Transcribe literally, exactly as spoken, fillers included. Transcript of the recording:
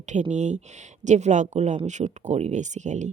উঠে নিয়েই যে ভ্লগগুলো আমি শ্যুট করি বেসিক্যালি।